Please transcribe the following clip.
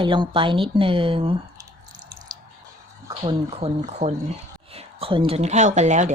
ลงไปนิดนึง คนคนคน คนจนเข้ากันแล้วเดี๋ยว